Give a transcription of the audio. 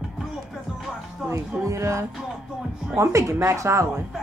League leader. Oh, I'm picking Max Holloway.